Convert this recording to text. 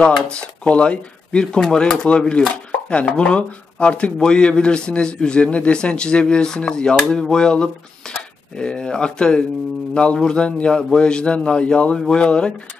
Rahat, kolay bir kumbara yapılabiliyor. Yani bunu artık boyayabilirsiniz. Üzerine desen çizebilirsiniz. Yağlı bir boya alıp nalburdan, boyacıdan yağlı bir boya alarak.